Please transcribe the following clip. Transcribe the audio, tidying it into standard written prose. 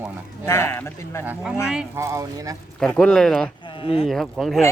ม่วงนะ จ้ามันเป็นมันม่วง เขาเอาอันนี้นะ กัดก้นเลยเหรอ นี่ครับของแท้